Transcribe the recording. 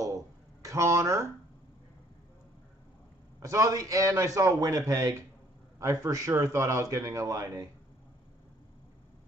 Connor. I saw the N, I saw Winnipeg. I for sure thought I was getting a Laine.